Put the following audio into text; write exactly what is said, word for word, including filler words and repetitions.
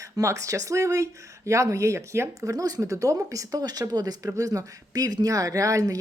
Макс щасливий, я ну є як є. Вернулись ми додому. Після того ще було десь приблизно півдня реально.